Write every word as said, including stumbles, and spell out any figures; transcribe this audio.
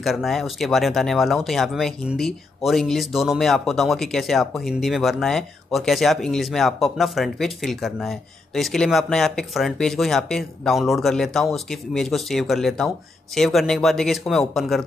करना है उसके बारे में बताने वाला हूँ। तो यहाँ पे मैं हिंदी और इंग्लिश दोनों में आपको बताऊंगा कि कैसे आपको हिंदी में भरना है और कैसे आप इंग्लिश में आपको अपना front page fill करना है। तो इसके लिए मैं अपना यहाँ पे एक फ्रंट पेज को यहाँ पे डाउनलोड कर लेता हूँ, उसकी इमेज को सेव कर लेता हूँ। सेव करने के बाद देखिए इसको मैं ओपन करता